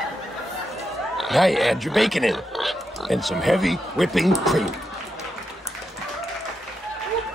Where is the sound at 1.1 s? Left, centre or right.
Centre.